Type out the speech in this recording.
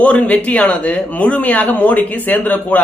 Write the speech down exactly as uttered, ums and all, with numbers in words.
போரின் வெற்றியானது முழுமையாக மோடிக்கு சேர்ந்துடக்கூடாது.